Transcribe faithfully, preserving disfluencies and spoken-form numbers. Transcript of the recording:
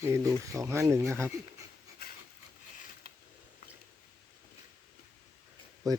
นี่ดูสองห้าหนึ่งนะครับ เปิด